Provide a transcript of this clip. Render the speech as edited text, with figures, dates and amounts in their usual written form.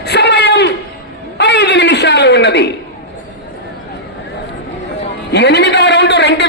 సమయం 5 నిమిషాలు ఉన్నది. 8వ రౌండ్ 2.